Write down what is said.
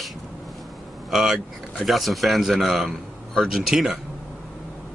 I got some fans in Argentina.